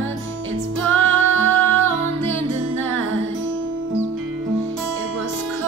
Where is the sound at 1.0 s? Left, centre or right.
Right.